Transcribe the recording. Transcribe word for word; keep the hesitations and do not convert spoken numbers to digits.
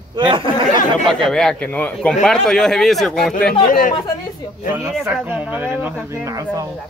No, para que vea que no comparto yo ese vicio con usted. Mire, Ese vicio. Yo no sé cómo me vino ese vinazo.